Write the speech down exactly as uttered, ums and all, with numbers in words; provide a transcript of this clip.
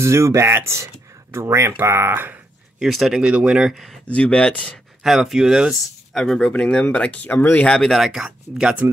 Zubat, Drampa. Here's technically the winner, Zubat. I have a few of those. I remember opening them, but I, I'm really happy that I got, got some.